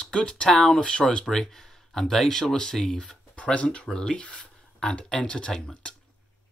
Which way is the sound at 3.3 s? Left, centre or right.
Left.